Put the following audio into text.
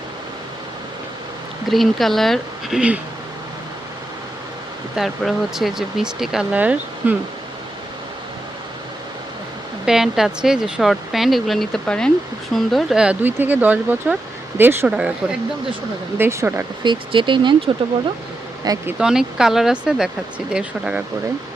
Green colour, তারপরে হচ্ছে যে মিষ্টি কালার। প্যান্ট আছে, যে শর্ট প্যান্ট, এগুলো নিতে পারেন, খুব সুন্দর। 2 থেকে 10 বছর, 150 টাকা করে। একদম 150 টাকা। 150 টাকা ফিক্স, যেটাই নেন ছোট বড় একই। তো অনেক কালার আছে, দেখাচ্ছি, 150 টাকা করে।